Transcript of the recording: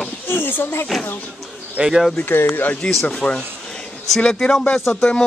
¿Y dónde se quedó? Ella dice que allí se fue. Si le tira un beso a todo el mundo.